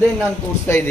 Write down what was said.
ನಾನು ತೋರಿಸ್ತಾ ಇದ್ದೀನಿ.